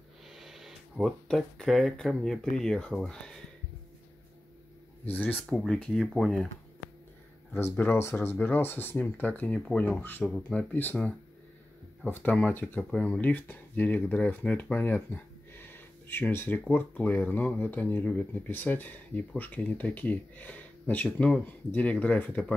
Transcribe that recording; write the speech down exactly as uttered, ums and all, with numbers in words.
Вот такая ко мне приехала. Из Республики Япония. Разбирался, разбирался с ним, так и не понял, что тут написано. Automatic A P M Lift, Direct Drive, ну это понятно. Причем есть Record Player, но это они любят написать. Япошки они такие. Значит, ну, Direct Drive это понятно.